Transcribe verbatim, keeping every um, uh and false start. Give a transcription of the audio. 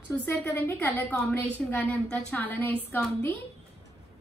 చూసారు కదండి, colour combination గానీ అంతా చాలా నైస్ గా ఉంది.